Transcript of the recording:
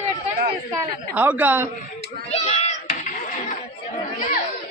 అవుకా.